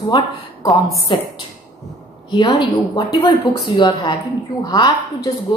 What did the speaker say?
What? Concept. Here you, whatever books you are having, you have to just go